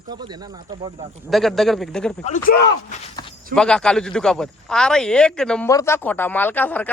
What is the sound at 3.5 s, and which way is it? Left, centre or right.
A man's voice, centre.